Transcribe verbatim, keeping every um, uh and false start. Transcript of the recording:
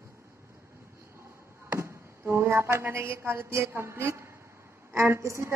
तो यहाँ पर मैंने ये कर दिया कंप्लीट। एंड इसी तरह।